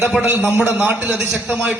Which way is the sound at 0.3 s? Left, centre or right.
Right.